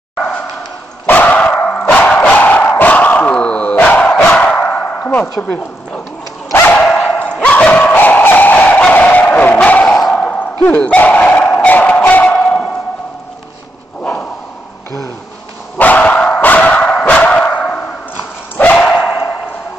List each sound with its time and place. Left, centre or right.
1.0 s dog: left
3.8 s battle cry: centre
6.9 s dog: centre
7.3 s dog: centre
7.9 s music: left
9.8 s a sound: centre
10.2 s dog: left
12.1 s music: left
15.8 s dog: centre
18.8 s dog: centre